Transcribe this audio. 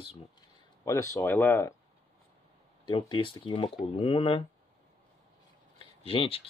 Olha só, ela tem o texto aqui em uma coluna. Gente,